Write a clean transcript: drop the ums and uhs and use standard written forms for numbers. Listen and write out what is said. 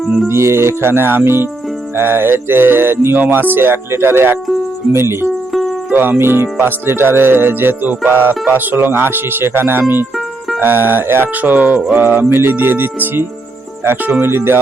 দিয়ে এখানে আমি এতে নিয়ম আছে 1 লিটারে 1 মিলি, তো আমি 5 লিটারে যেহেতু 5 16 80, সেখানে আমি 100 মিলি দিয়ে দিচ্ছি। 100 মিলি দেওয়া।